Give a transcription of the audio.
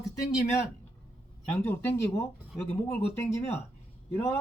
당기면 양쪽으로 당기고 여기 목을 그 당기면 이렇게.